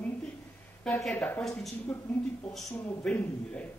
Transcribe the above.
Punti, perché da questi 5 punti possono venire